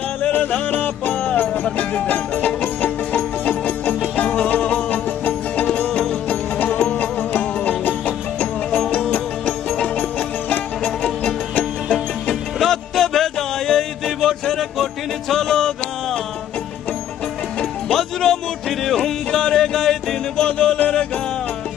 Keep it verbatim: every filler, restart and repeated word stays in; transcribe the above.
কালের ধারা পার। আবার মিউজিক দেন। রক্তে ভেজা এই দিবসের কঠিন স্লোগান, বজ্র মুঠির হুঙ্কারে গায়ে দিন বদলের গান।